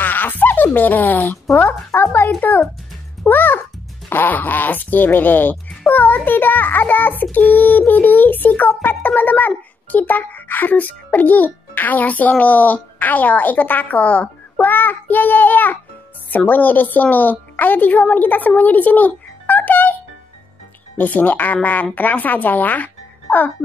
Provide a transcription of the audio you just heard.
Skibidi. Oh, apa itu? Wah. Skibidi. Oh, tidak ada Skibidi psikopat, teman-teman. Kita harus pergi. Ayo sini. Ayo ikut aku. Wah, ya. Sembunyi di sini. Ayo TV Woman, kita sembunyi di sini. Oke. Di sini aman, tenang saja ya. Oh,